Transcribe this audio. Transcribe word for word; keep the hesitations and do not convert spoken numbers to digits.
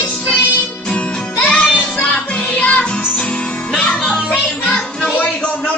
Scream. That is my beer. No, no, no, where you go? No.